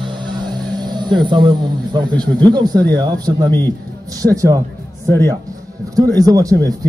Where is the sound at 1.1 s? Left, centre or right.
Centre.